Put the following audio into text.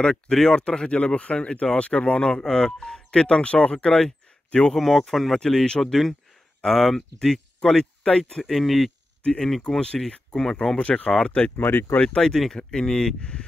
Ruk 3 jaar terug het julle begin, het 'n Husqvarna kettingsaag gekry, deel gemaak van wat julle hierso doen. Die kwaliteit en die, kom ons sê die, kom ek wil amper sê gehardheid, maar die kwaliteit en die.